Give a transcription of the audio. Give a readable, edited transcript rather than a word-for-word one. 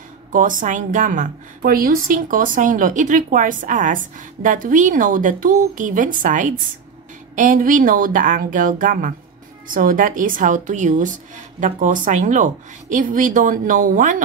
Cosine gamma. For using cosine law, it requires us that we know the two given sides and we know the angle gamma. So that is how to use the cosine law. If we don't know one